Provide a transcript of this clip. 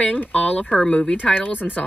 All of her movie titles and songs.